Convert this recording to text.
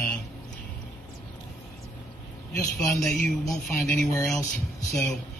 Just fun that you won't find anywhere else. So.